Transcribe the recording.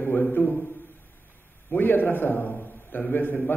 Juventud, muy atrasado, tal vez el más